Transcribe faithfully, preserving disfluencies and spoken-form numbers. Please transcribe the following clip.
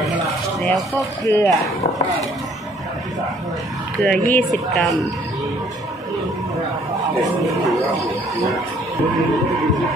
แล้วก็เกลือ เกลือยี่สิบกรัม